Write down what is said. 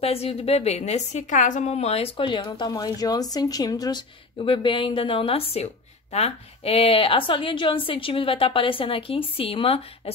Pezinho de bebê. Nesse caso, a mamãe escolheu no tamanho de 11 centímetros e o bebê ainda não nasceu, tá? A solinha de 11 centímetros vai estar aparecendo aqui em cima. É